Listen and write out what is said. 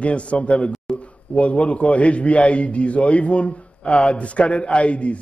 Against some time ago was what we call HBIEDs or even discarded IEDs.